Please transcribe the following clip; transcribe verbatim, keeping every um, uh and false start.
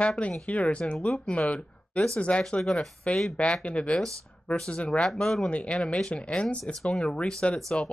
Happening here is in loop mode, this is actually gonna fade back into this, versus in wrap mode, when the animation ends, it's going to reset itself.